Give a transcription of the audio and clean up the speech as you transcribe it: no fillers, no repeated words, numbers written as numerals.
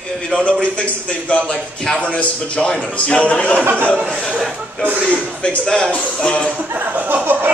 You know, nobody thinks that they've got like cavernous vaginas, you know what I mean? Like, nobody thinks that.